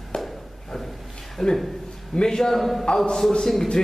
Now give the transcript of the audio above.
مش عارف إيه. المهم major outsourcing.